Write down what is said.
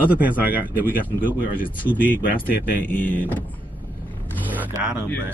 Other pants I got that we got from Goodwill are just too big, but I said that in I got them, but